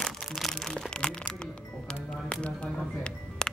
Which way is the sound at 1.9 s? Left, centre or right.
Centre.